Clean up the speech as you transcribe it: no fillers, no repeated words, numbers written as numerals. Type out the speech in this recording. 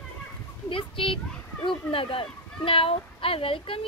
District Rupnagar. Now I welcome